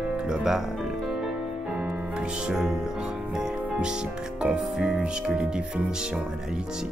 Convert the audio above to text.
Globale, plus sûre, mais aussi plus confuse que les définitions analytiques.